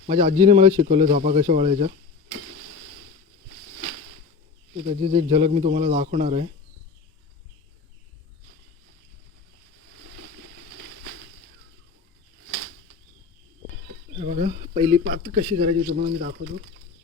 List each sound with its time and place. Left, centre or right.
0.1 s a man's voice: centre
4.9 s speech: centre
14.2 s speech: centre